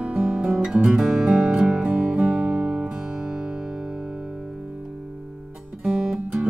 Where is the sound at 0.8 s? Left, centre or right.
Centre.